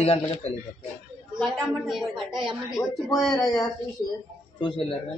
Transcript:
గంటలకే తెలియదు. వచ్చిపోయారయ్యా చూసి. చూసి వెళ్ళారు.